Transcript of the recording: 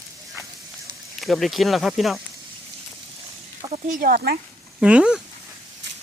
เกือบได้กินแล้วครับพี่น้อง เอากะทิหยอดไหม อืม